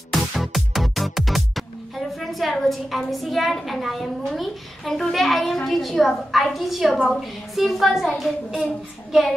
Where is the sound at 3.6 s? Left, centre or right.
Centre.